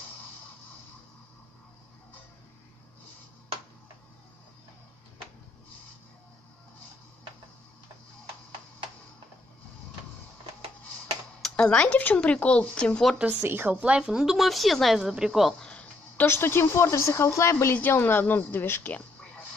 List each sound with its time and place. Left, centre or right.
11.5 s speech: centre
13.4 s a woman's voice: right
13.7 s a woman's voice: right
15.6 s a sound: centre
16.3 s a woman's voice: left
17.7 s speech: left